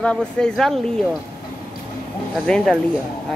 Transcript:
Levar vocês ali, ó. Tá vendo ali, ó?